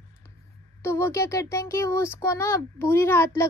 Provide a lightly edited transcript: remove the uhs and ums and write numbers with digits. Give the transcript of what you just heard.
तो वो क्या करते हैं कि वो उसको ना पूरी रात लगा।